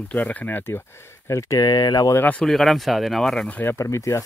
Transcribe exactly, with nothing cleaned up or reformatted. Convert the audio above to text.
Agricultura regenerativa. El que la bodega Azul y Garanza de Navarra nos haya permitido hacer